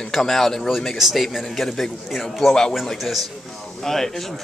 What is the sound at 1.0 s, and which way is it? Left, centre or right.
Speech, centre.